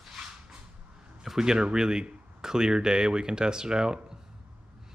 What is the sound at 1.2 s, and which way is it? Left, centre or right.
Speech, centre.